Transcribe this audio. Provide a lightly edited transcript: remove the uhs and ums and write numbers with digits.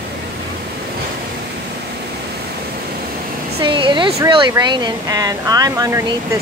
See, it is really raining and I'm underneath this